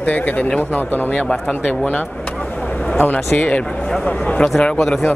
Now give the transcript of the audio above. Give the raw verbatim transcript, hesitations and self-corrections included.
Que tendremos una autonomía bastante buena. Aún así, el procesador cuatrocientos.